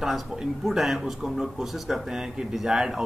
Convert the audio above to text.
Input हैं उसको हम लोग कोशिश करते हैं कि डिजायर्ड।